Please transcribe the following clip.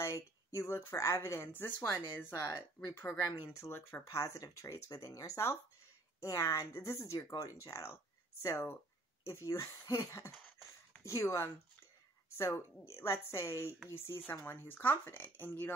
Like you look for evidence. This one is reprogramming to look for positive traits within yourself. And this is your golden channel. So if you, so let's say you see someone who's confident and you